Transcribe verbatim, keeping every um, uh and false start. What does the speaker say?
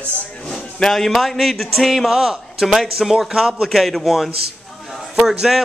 Now you might need to team up to make some more complicated ones. For example,